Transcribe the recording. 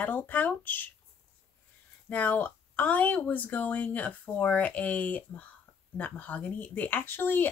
Metal pouch. Now, I was going for a, not mahogany, they actually